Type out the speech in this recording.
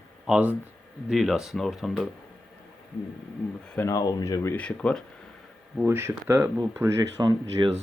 Az değil aslında, ortamda fena olmayacak bir ışık var. Bu ışıkta bu projeksiyon cihazı.